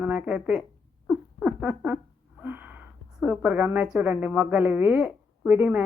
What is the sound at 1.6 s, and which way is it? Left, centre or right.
Speech, right.